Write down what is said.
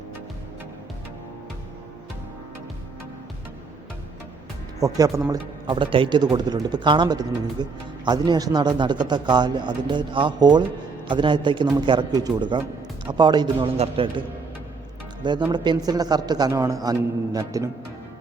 Okay, അപ്പോൾ നമ്മൾ അവിടെ ടൈറ്റ് ചെയ്ത് കൊടുത്തിട്ടുണ്ട്. ഇപ്പോൾ കാണാൻ പറ്റുന്നുണ്ട് നിങ്ങൾക്ക്. അതിനുശേഷം നടുക്കത്തെ കാല് അതിന്റെ ആ ഹോള് അതിനകത്തേക്ക് നമുക്ക് ഇറക്കി വെച്ച് കൊടുക്കാം. അപ്പോൾ അവിടെ ഇരുന്നോളും കറക്റ്റായിട്ട്. അതായത് നമ്മുടെ പെൻസിലിന്റെ കറക്റ്റ് കനമാണ് ആ നട്ടിനും.